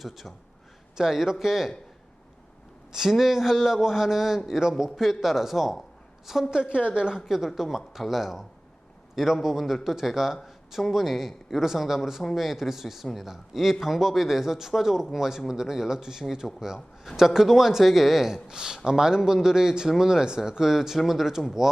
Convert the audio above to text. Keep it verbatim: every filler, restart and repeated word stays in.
좋죠. 자, 이렇게 진행하려고 하는 이런 목표에 따라서 선택해야 될 학교들도 막 달라요. 이런 부분들도 제가 충분히 유료 상담으로 설명해 드릴 수 있습니다. 이 방법에 대해서 추가적으로 궁금하신 분들은 연락 주시는 게 좋고요. 자, 그동안 제게 많은 분들이 질문을 했어요. 그 질문들을 좀 모아.